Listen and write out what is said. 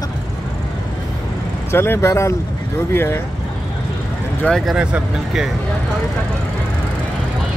चलें बहरहाल जो भी है एंजॉय करें सब मिलके।